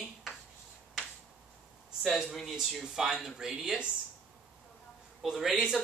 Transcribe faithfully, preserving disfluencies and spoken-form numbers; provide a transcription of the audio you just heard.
Says we need to find the radius. Well, the radius of